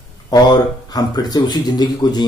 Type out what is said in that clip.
और हम फिर से उसी जिंदगी को जिए।